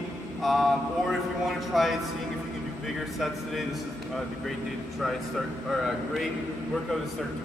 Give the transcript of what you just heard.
Or if you want to try it, seeing if you can do bigger sets today, this is the great day to try start, or a great workout to start.